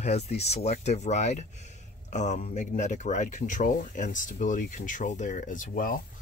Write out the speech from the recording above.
Has the selective ride, magnetic ride control and stability control there as well.